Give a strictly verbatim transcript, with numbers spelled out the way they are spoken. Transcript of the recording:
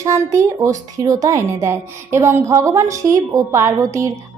শান্তি ও স্থিরতা এনে দেয় এবং ভগবান শিব ও পার্বতীর।